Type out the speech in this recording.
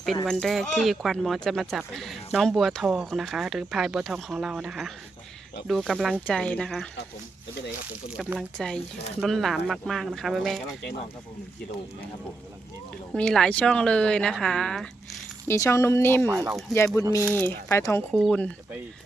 เป็นวันแรกที่ควานหมอจะมาจับน้องบัวทองนะคะ หรือพายบัวทองของเรานะคะ ดูกำลังใจนะคะ ครับผมเป็นไหนครับผม กำลังใจล้นหลามมากๆนะคะแม่ กำลังใจน้องครับผม กิโลนะครับผม ๆมีหลายช่องเลยนะคะ มีช่องนุ่มนิ่มยายบุญมีพายทองคูณ ไป